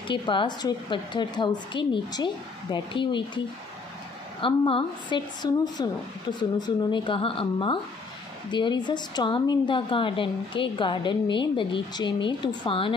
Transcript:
के पास जो एक पत्थर था उसके नीचे बैठी हुई थी। Amma said Sunu Sunu, तो सुनू सुनू ने कहा, अम्मा, there is a storm in the garden, के गार्डन में, बगीचे में तूफान।